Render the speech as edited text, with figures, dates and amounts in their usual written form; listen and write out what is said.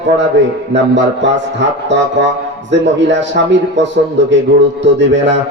পড়াবে। নাম্বার 5, হাত তাকা, যে মহিলা স্বামীর পছন্দকে গুরুত্ব দিবে না।